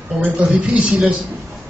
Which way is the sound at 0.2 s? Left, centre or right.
Right.